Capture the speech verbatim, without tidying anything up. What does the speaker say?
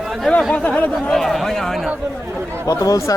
কত বলছে?